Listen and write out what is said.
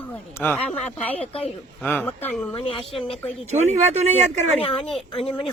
આ મારા ભાઈએ કર્યું મકાનનું. મને આશ્રમ મેં કોઈ દી જૂની વાતો નહીં યાદ કરવાની. અને મને.